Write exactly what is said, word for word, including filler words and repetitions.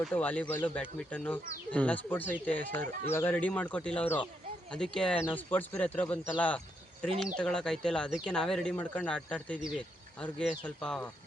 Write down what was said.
Volleyball, ಬ್ಯಾಡ್ಮಿಂಟನ್ನು ಎಲ್ಲ sports ಐತೆ sir. ಇವಾಗ ರೆಡಿ ಮಾಡಿಕೊಟ್ಟಿಲ್ಲ ಅವರು. ಅದಕ್ಕೆ ನಾವು ಸ್ಪೋರ್ಟ್ಸ್ ಬೇರೆ ಹತ್ರ ಬಂತಲ್ಲ, ಟ್ರೈನಿಂಗ್ ತಗೊಳಕ್ಕೆ ಐತಿಲ್ಲ. ಅದಕ್ಕೆ ನಾವೇ ರೆಡಿ ಮಾಡ್ಕೊಂಡು ಆಟ ಆಡ್ತಾಯಿದ್ದೀವಿ. ಅವ್ರಿಗೆ ಸ್ವಲ್ಪ.